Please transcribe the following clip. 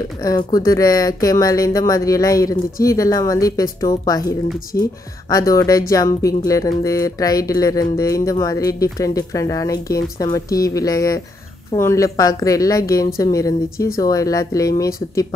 குதிரை, கேமல் இந்த மாதிரியெல்லாம் இருந்துச்சு. இதெல்லாம் வந்து இப்போ ஸ்டோப் ஆகி இருந்துச்சு. அதோட ஜம்பிங்லேருந்து ரைடுலேருந்து இந்த மாதிரி டிஃப்ரெண்ட் டிஃப்ரெண்ட்டான கேம்ஸ் நம்ம டிவியில் ஃபோனில் பார்க்குற எல்லா கேம்ஸும் இருந்துச்சு. ஸோ எல்லாத்துலேயுமே சுற்றி.